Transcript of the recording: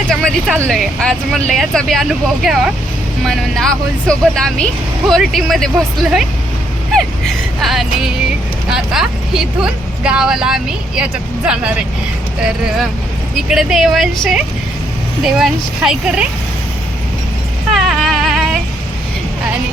याच्यामध्ये चाललोय. आज म्हणलं याचा बी अनुभव घ्यावा म्हणून आहोत सोबत आम्ही 40मध्ये बसलोय आणि आता इथून गावाला आम्ही याच्यात जाणार आहे. तर इकडे देवांश आहे. देवांश, हाय कर रे, हाय. आणि.